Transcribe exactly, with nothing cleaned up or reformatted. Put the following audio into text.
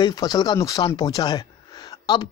गई फसल का नुकसान पहुंचा है। अब।